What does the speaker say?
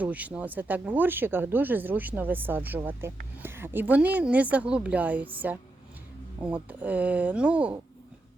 Зручно, оце так в горщиках дуже зручно висаджувати. І вони не заглубляються. От, ну,